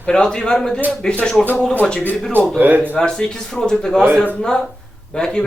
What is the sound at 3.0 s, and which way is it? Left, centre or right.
Speech, centre.